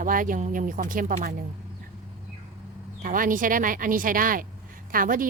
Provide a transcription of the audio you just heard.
ว่ายังมีความเข้มประมาณนึง ถามว่าอันนี้ใช้ได้ไหม อันนี้ใช้ได้ ถามว่าดี